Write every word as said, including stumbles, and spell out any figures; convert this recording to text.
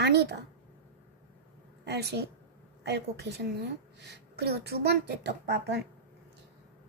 아니다. 알 수, 알고 계셨나요? 그리고 두 번째 떡밥은.